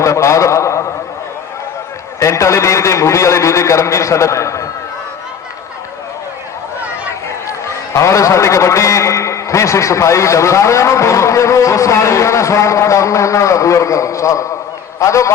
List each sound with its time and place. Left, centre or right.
0.0 s a sound: left
2.1 s a man's voice: left
7.7 s a man's voice: left